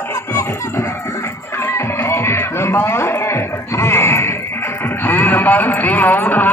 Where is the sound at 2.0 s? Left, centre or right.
Left.